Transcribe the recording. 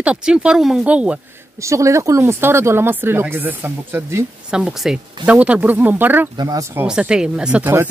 تبطين فرو من جوه. الشغل ده كله مستورد ولا مصري؟ لوكس. حاجة زي السمبوكسات دي. سمبوكسات ده waterproof من بره. ده مقاس خاص. وستان مقاسات خاص.